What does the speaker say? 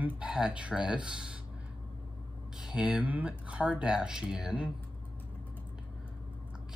Petrus, Kim Kardashian.